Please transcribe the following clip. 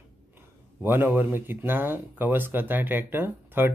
1 our में कितना covers करता है ट्रैक्टर?